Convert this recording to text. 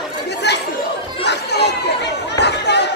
Jetzt hast du. Rechte Hocke. Rechte.